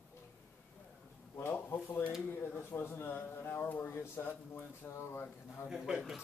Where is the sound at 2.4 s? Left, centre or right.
Left.